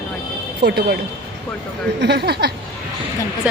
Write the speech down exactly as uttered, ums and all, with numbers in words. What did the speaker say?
Photo काढू. Photo काढू.